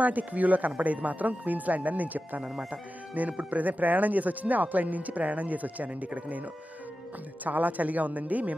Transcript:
Cinematic వ్యూలో కనపడేది మాత్రం క్వీన్స్లాండ్ అని నేను చెప్తాను అనమాట. నేను ఇప్పుడు ప్రయాణం చేసి వచ్చింది ఆక్లాండ్ నుంచి ప్రయాణం చేసి వచ్చానండి ఇక్కడికి. నేను చాలా చలిగా ఉందండి. మేము